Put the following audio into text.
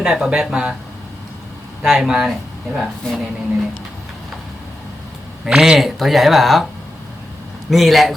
ได้ปลาแบดมา ได้มาเนี่ยเห็นป่ะนี่นี่นี่นี่ นี่ตัวใหญ่เปล่า นี่แหละ